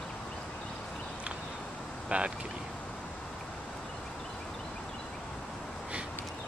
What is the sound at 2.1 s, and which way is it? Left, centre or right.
Speech, right.